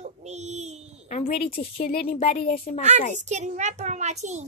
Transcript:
Me. I'm ready to kill anybody that's in my sight. I'm just kidding. Rapper on my team.